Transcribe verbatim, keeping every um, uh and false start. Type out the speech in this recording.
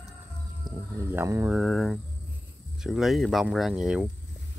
Hy vọng xử lý thì bông ra nhiều.